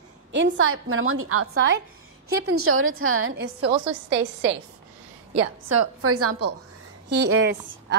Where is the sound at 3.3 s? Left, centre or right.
Right.